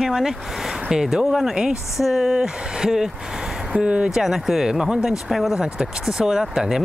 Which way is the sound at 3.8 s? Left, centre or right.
Right.